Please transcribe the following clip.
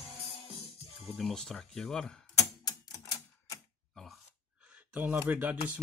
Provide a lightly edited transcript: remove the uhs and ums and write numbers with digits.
Eu vou demonstrar aqui agora. Olha lá. Então, na verdade, esse